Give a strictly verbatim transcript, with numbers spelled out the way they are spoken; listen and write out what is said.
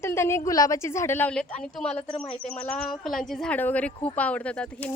तर त्यांनी गुलाबाची झाडं लावलेत आणि तुम्हाला तर माहिती आहे, मला फुलांची झाडं वगैरे खूप आवडतात. आता ही.